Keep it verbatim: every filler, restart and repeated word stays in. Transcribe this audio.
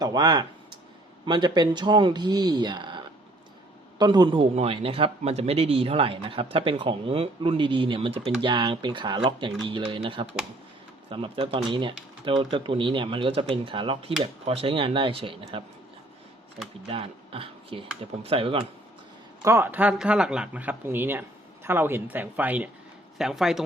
แต่ว่า มันจะเป็นช่องที่ ต้นทุนถูกหน่อยนะครับ มันจะไม่ได้ดีเท่าไหร่นะครับ ถ้าเป็นของรุ่นดีๆเนี่ย มันจะเป็นยางเป็นขาล็อกอย่างดีเลยนะครับผม สำหรับเจ้าตอนนี้เนี่ย เจ้าเจ้าตัวนี้เนี่ย มันก็จะเป็นขาล็อกที่แบบพอใช้งานได้เฉยนะครับ ใส่ผิดด้าน อ่ะโอเค เดี๋ยวผมใส่ไว้ก่อน ก็ถ้าถ้าหลักๆนะครับ ตรงนี้เนี่ย ถ้าเราเห็นแสงไฟเนี่ย แสงไฟตรง